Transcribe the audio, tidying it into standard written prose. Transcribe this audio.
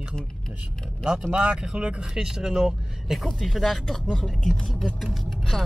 Niet goed. Dus laten maken, gelukkig gisteren nog. En komt hij vandaag toch nog lekker hier naartoe. Ga.